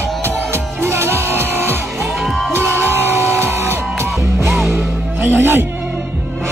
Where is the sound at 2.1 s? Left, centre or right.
Centre.